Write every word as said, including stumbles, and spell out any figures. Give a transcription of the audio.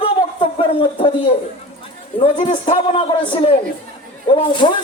বক্তব্যের মধ্য দিয়ে নজির স্থাপনা করেছিলেন এবং বলে।